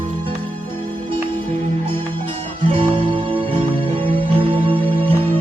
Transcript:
(no speech)